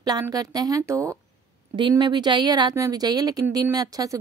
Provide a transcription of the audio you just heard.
Plan करते हैं तो दिन में भी जाइए, रात में भी जाइए, लेकिन दिन में अच्छा से।